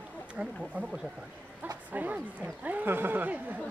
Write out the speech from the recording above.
あの子社会。あ、あれなんですか。